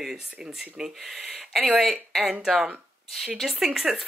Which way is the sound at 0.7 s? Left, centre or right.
Centre.